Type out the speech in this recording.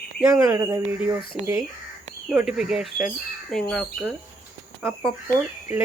ഞങ്ങളിടുന്ന വീഡിയോസിന്റെ notification നിങ്ങൾക്ക് അപ്പപ്പോൾ.